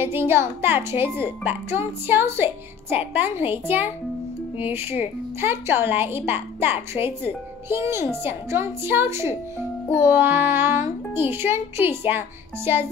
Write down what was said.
决定用大锤子把钟敲碎，再搬回家。于是他找来一把大锤子，拼命向钟敲去。咣！一声巨响，小。